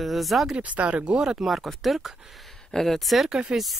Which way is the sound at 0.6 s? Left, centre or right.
Right.